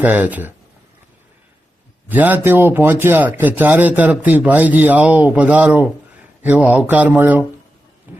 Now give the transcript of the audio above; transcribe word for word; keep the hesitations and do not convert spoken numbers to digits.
કહે છે. જ્યાં તેઓ પહોંચ્યા કે ચારે તરફથી ભાઈજી આવો, પધારો એવો આવકાર મળ્યો.